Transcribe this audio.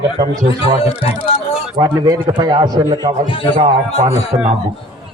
స్వాగతం, సుస్వాగతం. వారిని వేదికపై ఆశీర్లు కావాల్సిందిగా ఆహ్వానిస్తున్నాము.